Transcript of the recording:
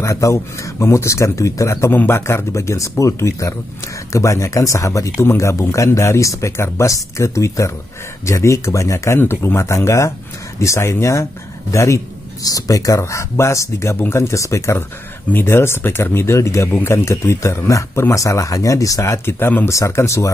Atau memutuskan tweeter atau membakar di bagian spool tweeter, kebanyakan sahabat itu menggabungkan dari speaker bass ke tweeter. Jadi kebanyakan untuk rumah tangga desainnya dari speaker bass digabungkan ke speaker middle, speaker middle digabungkan ke tweeter. Nah, permasalahannya di saat kita membesarkan suara.